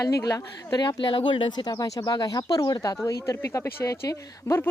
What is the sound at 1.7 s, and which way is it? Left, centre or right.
Speech, left.